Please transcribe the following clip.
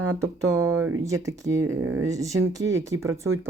Тобто є такі жінки, які працюють.